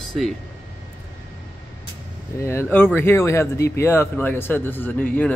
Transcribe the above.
See. And over here we have the DPF, and like I said, this is a new unit.